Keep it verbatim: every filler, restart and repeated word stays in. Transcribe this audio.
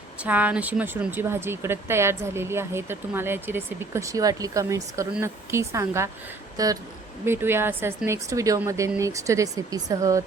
छान अशी मशरूमची भाजी इकडे तयार झालेली आहे. तर तुम्हाला याची रेसिपी कशी वाटली कमेंट्स करून नक्की सांगा. तर भेटूया असंच नेक्स्ट व्हिडिओमध्ये नेक्स्ट रेसिपीसह.